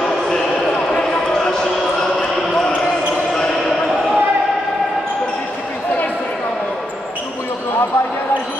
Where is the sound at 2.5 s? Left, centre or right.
Centre.